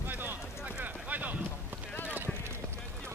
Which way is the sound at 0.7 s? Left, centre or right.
Right.